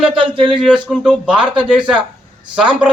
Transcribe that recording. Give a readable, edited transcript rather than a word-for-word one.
తెలియజేసుకుంటూ భారతదేశ సాంప్రదాయ.